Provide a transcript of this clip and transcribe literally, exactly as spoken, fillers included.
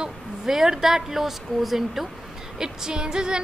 Where that loss goes into, it changes in.